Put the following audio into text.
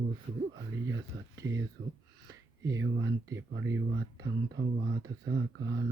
Ariyasaccesu evantiparivaṭṭaṃ dvādasākāraṃ.